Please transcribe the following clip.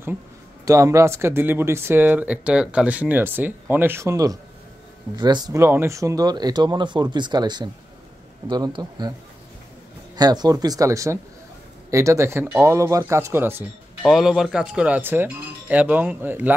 তো আমরা আজকে দিল্লি বুটিক্সের একটা কালেকশন নিয়ে আসছি। অনেক সুন্দর ড্রেসগুলো, অনেক সুন্দর। এটাও মনে হয় 4 পিস কালেকশন, ধরুন তো। হ্যাঁ হ্যাঁ, 4 পিস কালেকশন। এটা দেখেন অল ওভার কাজ করা আছে, অল ওভার কাজ করা আছে এবং।